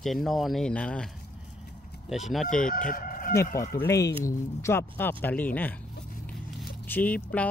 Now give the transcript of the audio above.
Ces no ne na, tam sim no ces nej pom tus lej drop off tas li na. Tsib plaub.